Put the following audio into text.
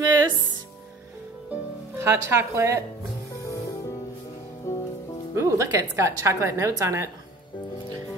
Hot chocolate. Ooh, look, it's got chocolate notes on it.